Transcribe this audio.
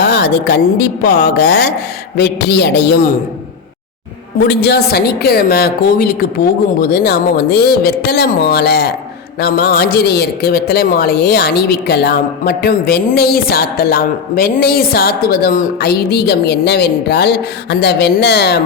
அது கண்டிப்பாக வெற்றி அடையும். முடிஞ்சால் சனிக்கிழமை கோவிலுக்கு போகும்போது நாம் வெத்தலை மாலை, நாம் ஆஞ்சநேயருக்கு வெத்தலை மாலையை அணிவிக்கலாம். மற்றும் வெண்ணெய் சாத்தலாம். வெண்ணெய் சாத்துவதும் ஐதீகம் என்னவென்றால், அந்த வெண்ணெய்